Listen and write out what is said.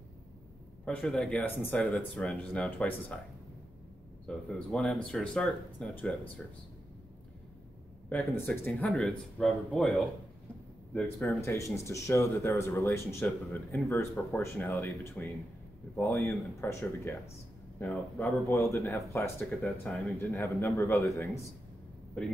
Pressure of that gas inside of that syringe is now twice as high. So if it was 1 atmosphere to start, it's now 2 atmospheres. Back in the 1600s, Robert Boyle did experimentations to show that there was a relationship of an inverse proportionality between the volume and pressure of a gas. Now, Robert Boyle didn't have plastic at that time. He didn't have a number of other things, but he